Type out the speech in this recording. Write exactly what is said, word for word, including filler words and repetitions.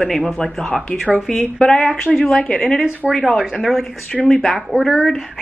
The name of like the hockey trophy, but I actually do like it, and it is forty dollars, and they're like extremely back ordered.